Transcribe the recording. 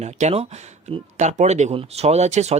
না। কেন? তারপরে দেখুন সদ আছে, সদ।